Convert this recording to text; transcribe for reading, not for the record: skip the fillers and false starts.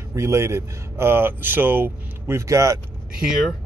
related. So we've got here.